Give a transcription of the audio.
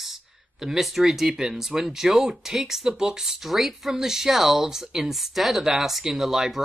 The mystery deepens when Joe takes the book straight from the shelves instead of asking the librarian.